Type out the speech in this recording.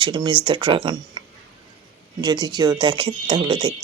ছিল miss the dragon. যদি কেউ দেখেন তাহলে দেখবেন।